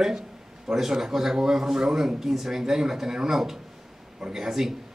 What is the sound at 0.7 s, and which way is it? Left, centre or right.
Speech, centre.